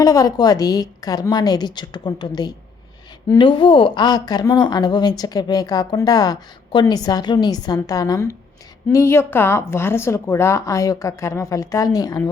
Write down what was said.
వరకు అది కర్మ అనేది చుట్టుకుంటుంది. నువ్వు ఆ కర్మను అనుభవించకమే కాకుండా కొన్నిసార్లు నీ సంతానం, నీ యొక్క వారసులు కూడా ఆ యొక్క కర్మ ఫలితాల్ని.